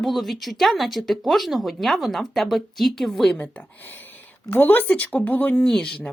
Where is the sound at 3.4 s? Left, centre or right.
Left.